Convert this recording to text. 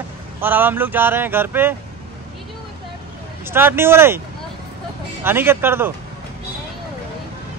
और अब हम लोग जा रहे हैं घर पे। स्टार्ट नहीं हो रही, अनिकेत कर दो।